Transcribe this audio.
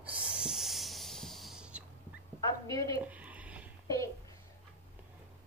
I'm building pigs.